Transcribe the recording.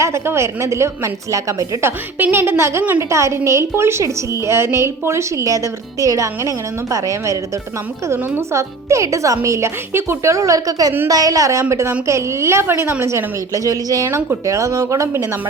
അതൊക്കെ വരുന്നതിൽ മനസ്സിലാക്കാൻ പറ്റും കേട്ടോ. പിന്നെ എന്റെ നഖം കണ്ടിട്ട് ആരും നെയിൽ പോളിഷ് അടിച്ചില്ല, നെയിൽ പോളിഷ് ഇല്ലാതെ വൃത്തിയേട് അങ്ങനെ അങ്ങനെയൊന്നും പറയാൻ വരരുത് കേട്ടോ. നമുക്കിതിനൊന്നും സത്യമായിട്ട് സമയമില്ല. ഈ കുട്ടികളുള്ളവർക്കൊക്കെ എന്തായാലും അറിയാൻ പറ്റും. നമുക്ക് എല്ലാ പണിയും നമ്മൾ ചെയ്യണം. വീട്ടിലെ ജോലി ചെയ്യണം, കുട്ടികളെ നോക്കണം, പിന്നെ നമ്മുടെ